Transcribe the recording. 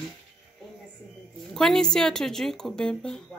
Kwani si hatujui kubeba?